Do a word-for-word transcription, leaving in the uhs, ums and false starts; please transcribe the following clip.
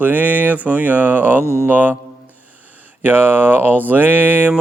Latifu ya Allah. Ya Azim.